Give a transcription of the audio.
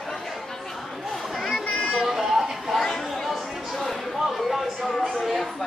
その他多数の新商品もご用意しておりますので。